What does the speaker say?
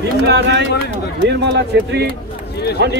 Bimla Rai, Nirmala Chhetri. अनि।